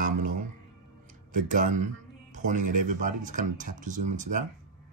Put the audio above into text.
Phenomenal. The gun pointing at everybody. Just kind of tap to zoom into that.